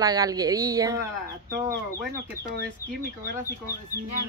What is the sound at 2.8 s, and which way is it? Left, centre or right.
Speech, left.